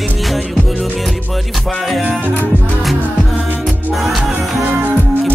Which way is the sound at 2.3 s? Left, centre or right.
Left.